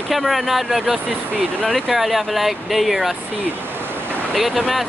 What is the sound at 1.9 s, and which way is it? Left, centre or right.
Speech, centre.